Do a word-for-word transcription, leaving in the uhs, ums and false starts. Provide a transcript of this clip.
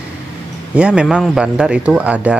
Ya, memang bandar itu ada.